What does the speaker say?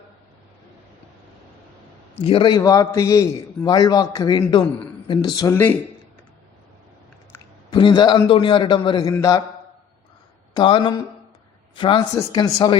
இறை வார்த்தையை வாழ்வாக்க வேண்டும் என்று சொல்லி புனித அந்தோணியாரிடம் வருகின்றார். தானும் பிரான்சிஸ்கன் சபை.